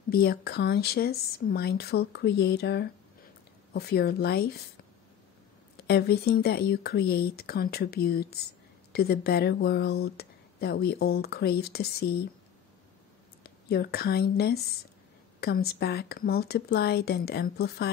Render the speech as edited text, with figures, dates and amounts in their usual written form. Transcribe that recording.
Be a conscious, mindful creator of your life. Everything that you create contributes to the better world that we all crave to see. Your kindness comes back multiplied and amplified.